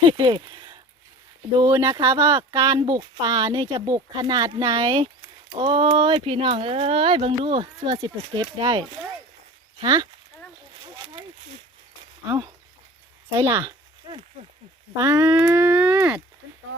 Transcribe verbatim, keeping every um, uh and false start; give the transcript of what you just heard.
ดูนะคะว่าการบุกป่านี่จะบุกขนาดไหน โอ้ย พี่น้องเอ้ยเบังดูสัวสิไปเก็บได้ ฮะ เอาใส่ล่ะ ปาด